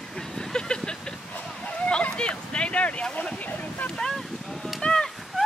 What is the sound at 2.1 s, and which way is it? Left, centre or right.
Vehicle, centre.